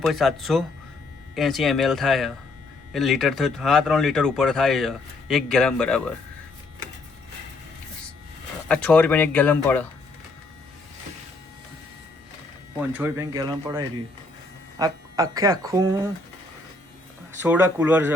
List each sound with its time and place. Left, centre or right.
0.0 s speech: centre
8.6 s speech: centre
12.9 s speech: centre
17.4 s speech: centre